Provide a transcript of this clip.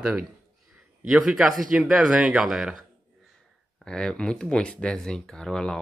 Doido. E eu ficar assistindo desenho, galera. É muito bom esse desenho, cara. Olha lá.